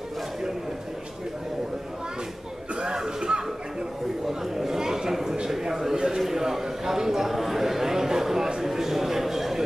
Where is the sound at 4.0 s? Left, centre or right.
Centre.